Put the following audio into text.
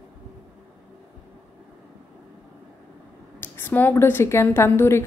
Smoked chicken, tandoori.